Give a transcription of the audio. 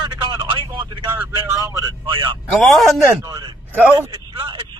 To God, I'm going to the garage, play around with it. Oh yeah. Go on then. Go. It's